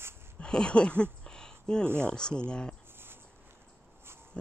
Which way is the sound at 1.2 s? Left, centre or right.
Centre.